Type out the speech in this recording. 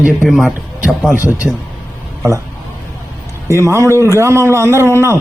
చెప్పి మాట చెప్పాల్సి వచ్చింది. అలా ఈ మామిడూరు గ్రామంలో అందరం ఉన్నాం.